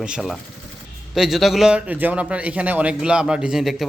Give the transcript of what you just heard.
ইনশাল্লাহ। তো এই জুতাগুলো যেমন আপনার এখানে অনেকগুলো আপনার ডিজাইন দেখতে।